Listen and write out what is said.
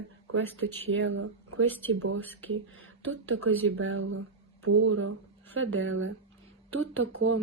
Questo cielo, questi boschi, tutto così bello, puro, fedele, tutto come.